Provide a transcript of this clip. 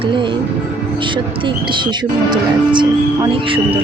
সত্যি একটি শিশুর মতো লাগছে, অনেক সুন্দর।